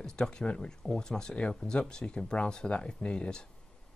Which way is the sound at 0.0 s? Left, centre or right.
Centre.